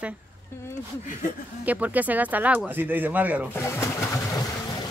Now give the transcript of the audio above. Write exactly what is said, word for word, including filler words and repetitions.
Que por qué se gasta el agua. Así te dice Márgaro.